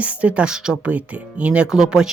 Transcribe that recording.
Їсти та що пити, і не клопочіться.